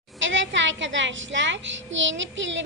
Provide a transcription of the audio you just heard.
Evet arkadaşlar, yeni pilim.